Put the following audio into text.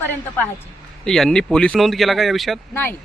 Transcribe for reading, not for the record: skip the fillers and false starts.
पर्यंत पाहायची. यांनी पोलीस नोंद केला का या विषयात? नाही.